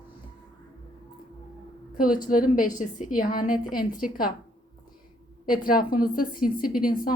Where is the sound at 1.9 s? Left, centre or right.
Left.